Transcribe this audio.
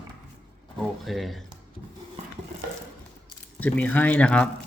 โอเค จะมีให้นะครับ